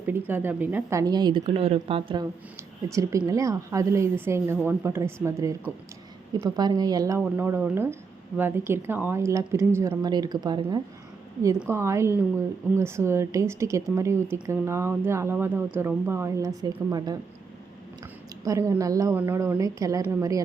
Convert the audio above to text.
பிடிக்காது அப்படின்னா தனியாக இதுக்குன்னு ஒரு பாத்திரம் வச்சுருப்பீங்க இல்லையா, அதில் இது செய்யுங்க. One pot rice மாதிரி இருக்கும். இப்போ பாருங்கள், எல்லாம் ஒன்றோட ஒன்று வதக்கியிருக்கேன். ஆயிலெலாம் பிரிஞ்சு வர மாதிரி இருக்குது பாருங்கள். எதுக்கும் ஆயில் உங்கள் டேஸ்ட்டுக்கு ஏற்ற மாதிரி ஊற்றிக்கோங்க. நான் வந்து அளவாக தான் ஊற்றுவேன், ரொம்ப ஆயிலெலாம் சேர்க்க மாட்டேன். பாருங்கள், நல்லா ஒன்றோட ஒன்று கிளற மாதிரி.